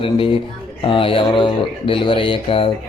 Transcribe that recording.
అండి. ఎవరో డెలివరీ అయ్యాక.